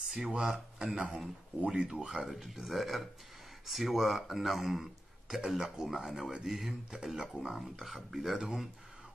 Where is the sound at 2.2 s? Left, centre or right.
Centre.